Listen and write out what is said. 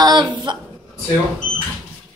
Of 2.